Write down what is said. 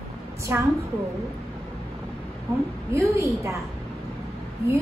强虎，优异的。